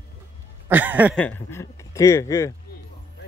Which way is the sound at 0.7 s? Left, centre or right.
Centre.